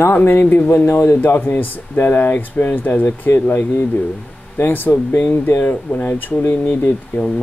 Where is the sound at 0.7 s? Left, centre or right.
Left.